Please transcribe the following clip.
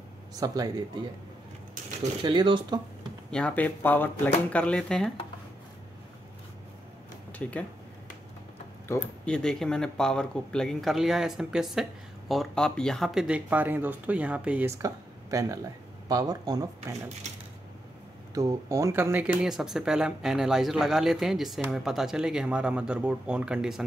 Supply देती है। तो चलिए दोस्तों, यहाँ पे पावर प्लगिंग कर लेते हैं। ठीक है, तो ये देखिए मैंने पावर को प्लगिंग कर लिया है SMPS से, और आप यहाँ पे देख पा रहे हैं दोस्तों, यहाँ पे ये इसका पैनल है, power on off panel. तो ऑन करने के लिए सबसे पहले हम एनालाइजर लगा लेते हैं, जिससे हमें पता चले कि हमारा motherboard on condition.